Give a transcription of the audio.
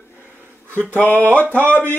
再び。